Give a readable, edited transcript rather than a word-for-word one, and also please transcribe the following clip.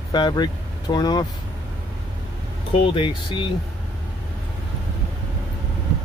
Fabric torn off. Cold AC.